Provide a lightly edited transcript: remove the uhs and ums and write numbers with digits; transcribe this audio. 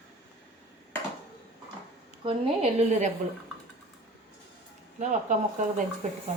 కొన్ని వెల్లుల్లి రెబ్బలు ఇట్లా ఒక్క ముక్కగా దంచి పెట్టుకోండి.